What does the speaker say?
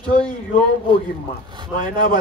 Choirie obogima nonya na.